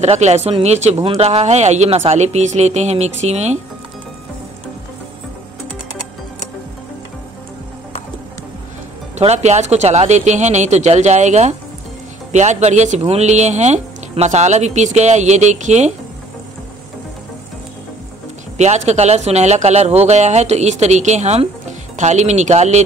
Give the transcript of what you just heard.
अदरक लहसुन मिर्च भून रहा है। आइए मसाले पीस लेते हैं मिक्सी में। थोड़ा प्याज को चला देते हैं, नहीं तो जल जाएगा। प्याज बढ़िया से भून लिए हैं, मसाला भी पीस गया। ये देखिए प्याज का कलर सुनहरा कलर हो गया है। तो इस तरीके हम थाली में निकाल लेते।